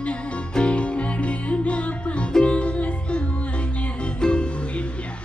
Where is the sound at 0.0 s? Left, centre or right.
Left.